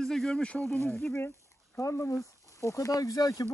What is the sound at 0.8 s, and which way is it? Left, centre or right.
Speech, left.